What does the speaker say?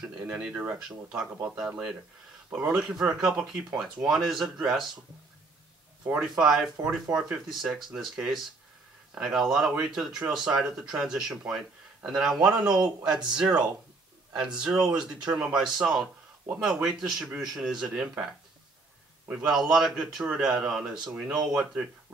In any direction. We'll talk about that later. But we're looking for a couple key points. One is address, 45, 44, 56 in this case. And I got a lot of weight to the trail side at the transition point. And then I want to know at zero, and zero is determined by sound, what my weight distribution is at impact. We've got a lot of good tour data on this, and we know what the